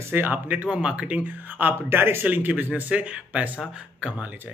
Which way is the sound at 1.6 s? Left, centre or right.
Right.